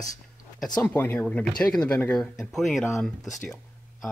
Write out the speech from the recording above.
At some point here, we're going to be taking the vinegar and putting it on the steel.